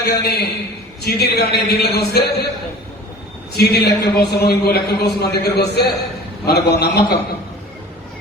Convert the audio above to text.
కానీ చీటీలు కానీ దీనిలోకి వస్తే, చీటీ లెక్క కోసము ఇంకో లెక్క కోసం మన దగ్గరకు వస్తే మనకు నమ్మకం.